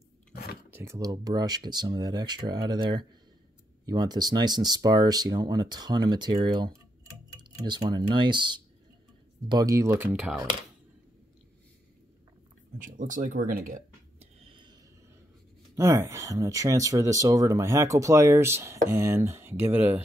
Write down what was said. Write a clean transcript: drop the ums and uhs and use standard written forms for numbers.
Take a little brush, get some of that extra out of there. You want this nice and sparse. You don't want a ton of material. You just want a nice buggy looking collar, which it looks like we're going to get. All right, I'm going to transfer this over to my hackle pliers and give it a